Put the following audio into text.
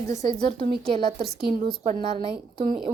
Exercise जर तुम्ही केला तर स्किन लूज पडणार नाही. तुम्ही.